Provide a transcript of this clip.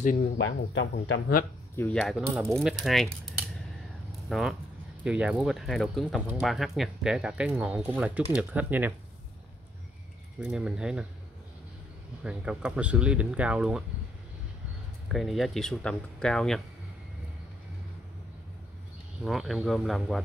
Zin nguyên bản 100% hết. Chiều dài của nó là 4m2. Đó, chiều dài 4m2, độ cứng tầm khoảng 3h nha. Kể cả cái ngọn cũng là trúc nhật hết nha anh em. Quý anh em mình thấy nè, hàng cao cấp nó xử lý đỉnh cao luôn á. Cây này giá trị sưu tầm cực cao nha. Nó em gom làm quà.